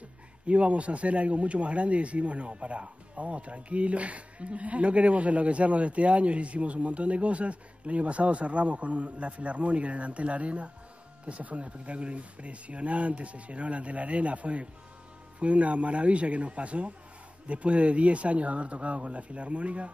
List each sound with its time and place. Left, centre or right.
0.5 s speech: right